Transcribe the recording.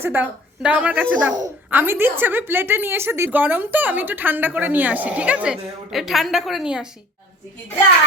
দাও দাও, আমার কাছে দাও, আমি দিচ্ছি, আমি প্লেটে নিয়ে এসে দিই। গরম তো, আমি একটু ঠান্ডা করে নিয়ে আসি, ঠিক আছে? একটু ঠান্ডা করে নিয়ে আসি।